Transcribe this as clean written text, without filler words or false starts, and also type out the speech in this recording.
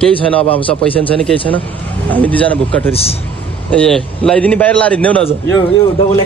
केही छैन अब, हामीसँग पैसा पनि छैन, केही छैन। हामी दुईजना भुक्का टुरिस्ट। ए लगाइदिने बाहिर लाएर हिँड्देऊ न अझ। यो डबल।